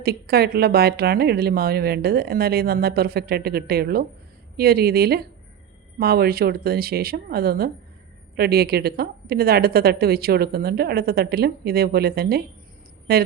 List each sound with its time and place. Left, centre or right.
0.0 s a woman's voice: right